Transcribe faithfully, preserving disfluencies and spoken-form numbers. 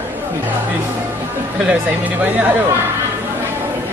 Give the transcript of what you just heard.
Ish, kalau assignment dia banyak tu.